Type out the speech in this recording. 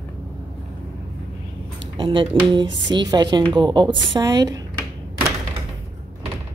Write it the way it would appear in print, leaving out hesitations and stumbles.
And let me see if I can go outside.